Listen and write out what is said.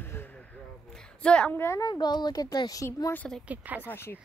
So I'm going to go look at the sheep more so they can kind of. That's not sheep.